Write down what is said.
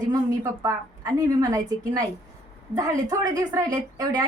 Mummy papa नेहमी म्हणायचे की नाही झाले, थोडे दिवस राहिलेत एवढे.